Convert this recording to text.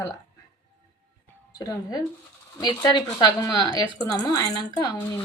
అలా చూడండి friends, mixture ఇప్పుడు సగం వేసుకుందాము. అయినాక.